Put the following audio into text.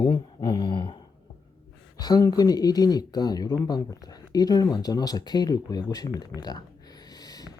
한 근이 1이니까 이런 방법도 1을 먼저 넣어서 k를 구해보시면 됩니다.